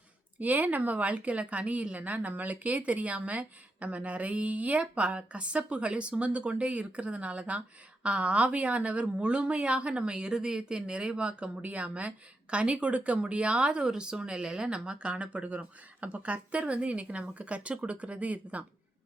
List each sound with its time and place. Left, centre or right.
0.3 s speech: right